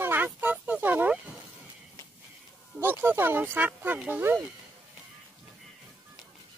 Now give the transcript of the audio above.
আস্তে আস্তে চলো, দেখে চলো, সাপ থাকবে। হ্যাঁ।